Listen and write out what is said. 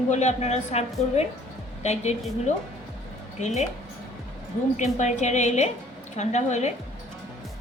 বলে আপনারা সার্ভ করবেন। তাই এগুলো ঢেলে রুম টেম্পারেচারে এলে, ঠান্ডা হলে।